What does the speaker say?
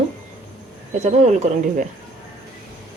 याचा पण रोल करून घेऊया.